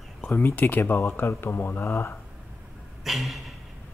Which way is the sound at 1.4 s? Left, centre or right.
Left.